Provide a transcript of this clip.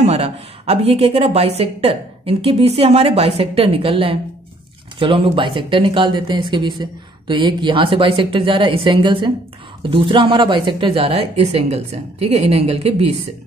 हमारा। अब ये क्या कह रहा है, बाइसेक्टर, इनके बीच से हमारे बाइसेक्टर निकल रहे हैं। चलो हम लोग बाइसेक्टर निकाल देते हैं इसके बीच से। तो एक यहाँ से बाइसेक्टर जा रहा है इस एंगल से, और दूसरा हमारा बाइसेक्टर जा रहा है इस एंगल से, ठीक है, इन एंगल के बीच से।